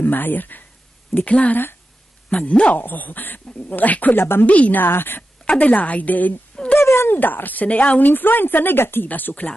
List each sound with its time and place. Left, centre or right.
0.0 s speech: left
1.1 s a woman's voice: left
2.7 s speech: left
4.1 s a woman's voice: left
4.5 s a woman's voice: left
4.8 s speech: left
5.5 s speech: left
6.6 s a sound: centre
7.1 s speech: left
8.1 s speech: left
9.1 s speech: left